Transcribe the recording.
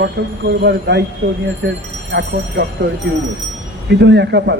গঠন করবার দায়িত্ব নিয়েছেন এখন ডক্টর ইউনূস। কিন্তু উনি একা পারবেন।